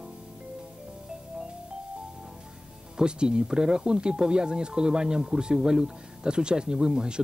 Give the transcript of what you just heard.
Постійні перерахунки, пов'язані з коливанням курсів валют, та сучасні вимоги щодо